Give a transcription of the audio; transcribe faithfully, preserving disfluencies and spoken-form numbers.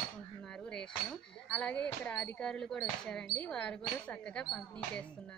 తీసుకుంటున్నారు రేషను. అలాగే ఇక్కడ అధికారులు కూడా వచ్చారండి, వారు కూడా చక్కగా పంపిణీ చేస్తున్నారు.